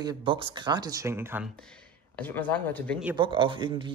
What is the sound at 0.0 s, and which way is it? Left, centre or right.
Speech, centre.